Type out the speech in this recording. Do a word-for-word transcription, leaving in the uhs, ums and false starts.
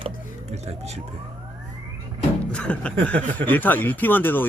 일 타 이 피 실패. 일 타 일 피만 돼도.